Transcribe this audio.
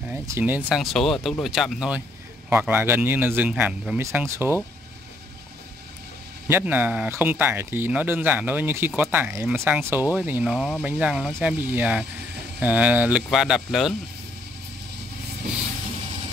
Đấy, chỉ nên sang số ở tốc độ chậm thôi, hoặc là gần như là dừng hẳn rồi mới sang số. Nhất là không tải thì nó đơn giản thôi, nhưng khi có tải mà sang số ấy thì nó bánh răng nó sẽ bị lực va đập lớn.